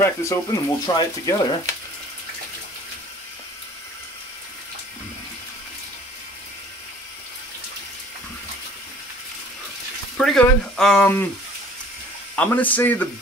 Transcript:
Crack this open and we'll try it together. Pretty good. I'm gonna say the